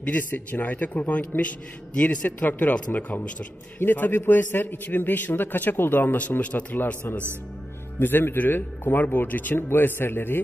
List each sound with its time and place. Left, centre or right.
0.0 s speech: left
3.8 s speech: left